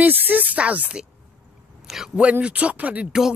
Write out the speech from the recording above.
Mi sistas dɛn, wɛn yu tɔk bɔt di dɔg.